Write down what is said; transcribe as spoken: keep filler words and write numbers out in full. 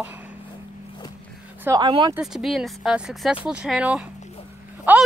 So I want this to be an, a successful channel. Oh!